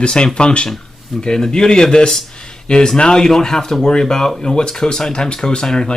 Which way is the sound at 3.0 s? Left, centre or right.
Centre.